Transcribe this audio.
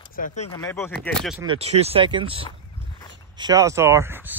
So I think I'm able to get just under 2 seconds. Shells are